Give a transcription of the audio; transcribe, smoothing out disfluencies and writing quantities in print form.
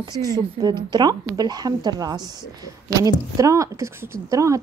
كسكسو بالذره باللحم الراس، يعني الذرة كسكسو الذرة.